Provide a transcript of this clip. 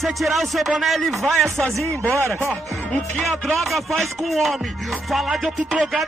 Você tirar o seu boné, ele vai sozinho embora. O que a droga faz com o homem? Falar de outro drogado.